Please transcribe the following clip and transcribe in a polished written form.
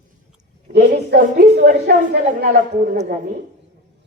गेली 26 वर्ष आमच्या लग्नाला पूर्ण झाली.